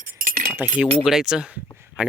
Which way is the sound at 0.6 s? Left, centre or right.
Right.